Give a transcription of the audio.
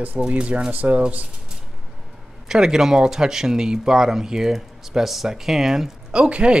It's a little easier on ourselves. Try to get them all touching the bottom here as best as I can. Okay,